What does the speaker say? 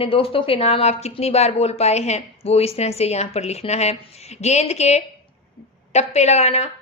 दोस्तों के नाम आप कितनी बार बोल पाए हैं वो इस तरह से यहाँ पर लिखना है। गेंद के टप्पे लगाना।